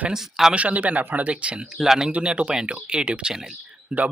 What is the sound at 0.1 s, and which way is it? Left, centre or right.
Speech, centre.